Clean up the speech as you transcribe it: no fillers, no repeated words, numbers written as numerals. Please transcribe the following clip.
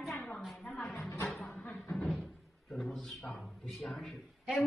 这样装的，咱把这样装。这我是大不现实。哎。